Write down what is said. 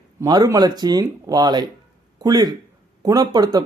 மறுமலர்ச்சியின் வாழை. குளிர் குணப்படுத்த.